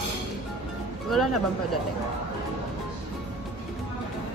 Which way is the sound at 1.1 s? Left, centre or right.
Centre.